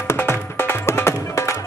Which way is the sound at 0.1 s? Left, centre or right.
Left.